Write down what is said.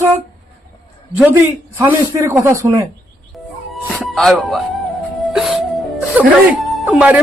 যদি স্বামী স্ত্রীর কথা শুনে। আয় বাবা। মারে।